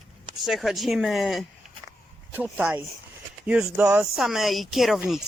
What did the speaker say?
Przechodzimy tutaj już do samej kierownicy.